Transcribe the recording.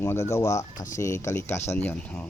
Magagawa kasi kalikasan yon. Oh.